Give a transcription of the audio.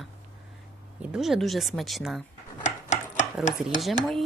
І дуже-дуже смачна. Розріжемо її.